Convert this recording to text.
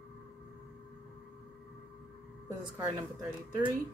This is card number 33.